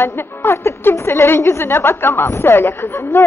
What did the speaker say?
Anne, artık kimselerin yüzüne bakamam. Söyle kızım, ne